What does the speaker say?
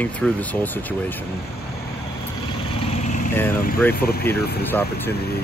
Through this whole situation. And I'm grateful to Peter for this opportunity.